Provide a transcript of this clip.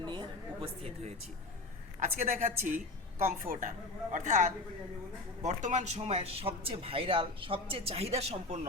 নিয়ে উপস্থিত হয়েছি। আজকে দেখাচ্ছি কমফোর্টার, অর্থাৎ বর্তমান সময়ের সবচেয়ে ভাইরাল, সবচেয়ে চাহিদা সম্পন্ন।